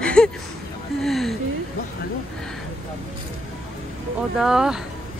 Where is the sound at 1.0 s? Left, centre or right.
Centre.